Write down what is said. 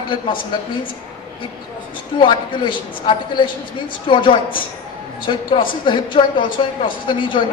Muscle, that means it crosses two articulations. Articulations means two joints. So it crosses the hip joint also and crosses the knee joint.